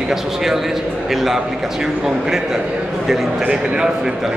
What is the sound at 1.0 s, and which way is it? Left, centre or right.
Speech, centre.